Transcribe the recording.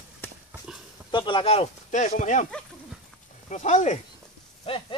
Tope la cara. ¿Ustedes cómo se llaman? ¿No sale?